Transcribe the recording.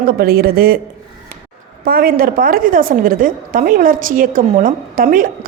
வழங்கப்படுகிறது. பாவேந்தர் பாரதிதாசன் விருது தமிழ் வளர்ச்சி இயக்கம் மூலம் தமிழ்.